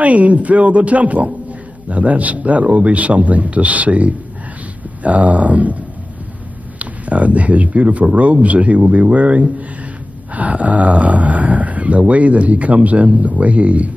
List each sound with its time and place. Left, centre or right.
0.0 s speech: right
6.8 s speech: right